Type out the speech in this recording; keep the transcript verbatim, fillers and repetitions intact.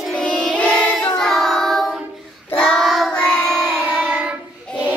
Me his own, the Lamb.